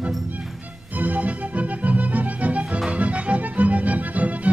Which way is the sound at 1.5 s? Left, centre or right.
Right.